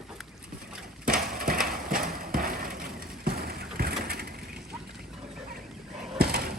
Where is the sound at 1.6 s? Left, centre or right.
Right.